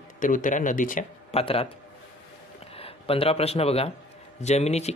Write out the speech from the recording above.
तर उत्तर आहे नदीच्या पात्रात. 15वा प्रश्न बघा, जमिनीची.